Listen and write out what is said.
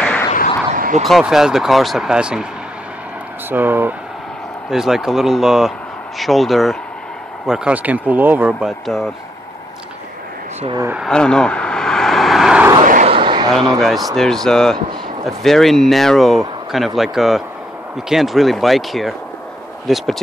Look how fast the cars are passing. So there's like a little shoulder where cars can pull over, but so I don't know. I don't know, guys. There's a very narrow kind of like a, you can't really bike here. This particular.